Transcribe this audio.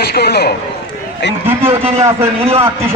শেষ করলো। দ্বিতীয় যিনি আছেন ইনিও 8টি।